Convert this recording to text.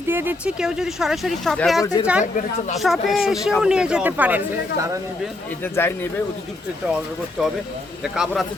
দিয়ে দিচ্ছি, কেউ যদি সরাসরি শপে আসতে চান শপে এসেও নিয়ে যেতে পারেন। যারা নেবেন এটা যাই নেবে অতি দ্রুত এটা অর্ডার করতে হবে। এটা কাপড় আছে।